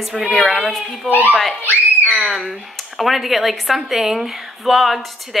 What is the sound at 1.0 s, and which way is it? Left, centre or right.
Speech, right.